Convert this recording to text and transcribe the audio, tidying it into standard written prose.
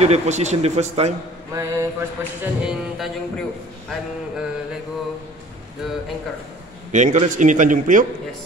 The position the first time? My first position in Tanjung Priok. I'm Lego the anchor. The anchor is in Tanjung Priok? Yes.